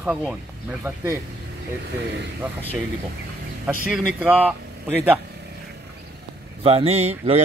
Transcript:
האחרון מבטא את רחשי ליבו. השיר נקרא פרידה. ואני לא